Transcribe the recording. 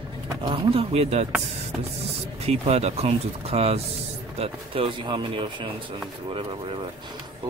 I wonder where that this paper that comes with cars that tells you how many options and whatever.